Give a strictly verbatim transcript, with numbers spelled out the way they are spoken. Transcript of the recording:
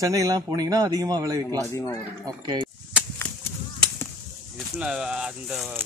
சென்னையெல்லாம் போனீங்கன்னா அதிகமாக விளைவிக்கலாம். அதிகமாக வரும். ஓகே. இது ஃபுல்லாக அந்த.